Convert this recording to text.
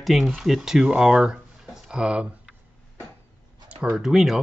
It to our Arduino.